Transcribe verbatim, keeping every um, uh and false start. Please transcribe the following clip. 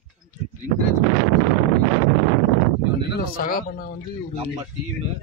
Encourage. சகாப் அண்ணா வந்து ஒரு நம்ம டீமு.